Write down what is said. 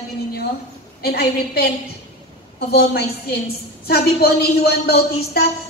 Ninyo, and I repent of all my sins. Sabi po ni Juan Bautista,